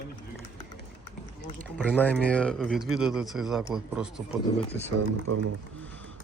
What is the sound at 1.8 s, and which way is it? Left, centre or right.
Speech, centre.